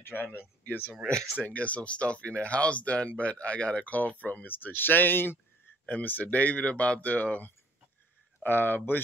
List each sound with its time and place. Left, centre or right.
0.0 s speech: left
1.4 s speech: left
5.9 s speech: left